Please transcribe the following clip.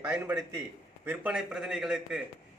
பயன்படுத்தி விற்பனை பிரதிநிதிகளுக்கு.